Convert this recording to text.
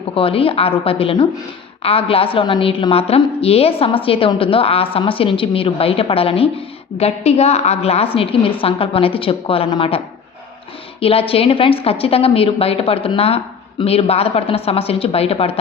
తిప్పుకోవాలి ఆ రూపాయి బిళ్ళను. ఆ గ్లాసులో ఉన్న నీటిని మాత్రం ఏ సమస్య అయితే ఉంటుందో ఆ సమస్య నుంచి మీరు బయటపడాలని గట్టిగా ఆ గ్లాస్ నీటికి మీరు సంకల్పం అయితే చెప్పుకోవాలన్నమాట. ఇలా చేయండి ఫ్రెండ్స్, ఖచ్చితంగా మీరు బాధపడుతున్న సమస్య నుంచి బయటపడతారు.